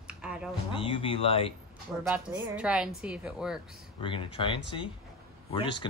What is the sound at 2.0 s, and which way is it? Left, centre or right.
A woman's voice, centre.